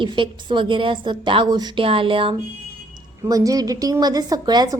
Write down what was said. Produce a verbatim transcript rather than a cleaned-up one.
Effects वगैरे असतात त्या गोष्टी आल्या. म्हणजे एडिटिंगमध्ये सगळ्याच.